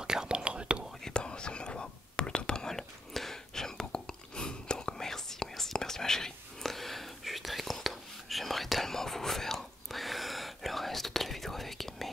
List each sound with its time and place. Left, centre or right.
0.0 s whispering: centre
1.0 s whispering: centre